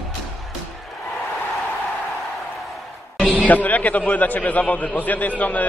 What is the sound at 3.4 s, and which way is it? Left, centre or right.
A man's voice, left.